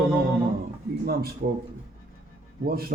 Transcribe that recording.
No. I mam spokój. Łączna.